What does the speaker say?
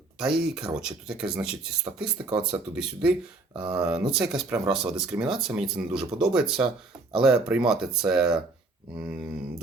Та й, коротше, тут якась, значить, статистика, оце туди-сюди. Ну, це якась прям расова дискримінація, мені це не дуже подобається, але приймати це.